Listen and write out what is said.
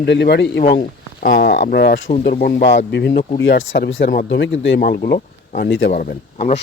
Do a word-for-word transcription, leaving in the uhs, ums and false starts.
Delivery এবং আপনারা সুন্দরবন বা বিভিন্ন কুরিয়ার সার্ভিসের মাধ্যমে কিন্তু এই মালগুলো নিতে পারবেন। আমরা।